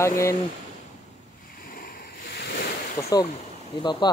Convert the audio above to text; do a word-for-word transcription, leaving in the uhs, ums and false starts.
Hangin. Kusog, iba pa.